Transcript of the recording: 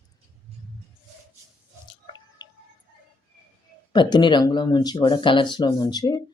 పత్తిని రంగులో ముంచి కూడా కలర్స్లో ముంచి.